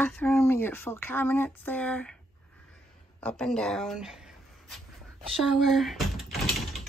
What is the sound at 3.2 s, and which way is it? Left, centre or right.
Speech, centre.